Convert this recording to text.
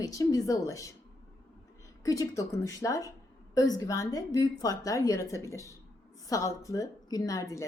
için bize ulaşın. Küçük dokunuşlar özgüvende büyük farklar yaratabilir. Sağlıklı günler dilerim.